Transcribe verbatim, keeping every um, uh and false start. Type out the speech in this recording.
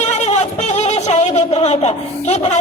बिहारी वाजपेयी जी ने शायद ये कहा था कि।